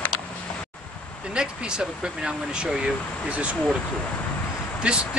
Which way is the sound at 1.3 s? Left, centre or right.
Centre.